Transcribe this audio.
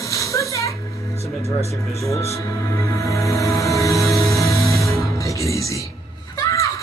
Who's there? Some interesting visuals. Take it easy.